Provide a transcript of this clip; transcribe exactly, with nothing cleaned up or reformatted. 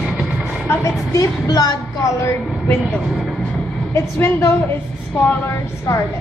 Of its deep blood-colored window. Its window is color scarlet.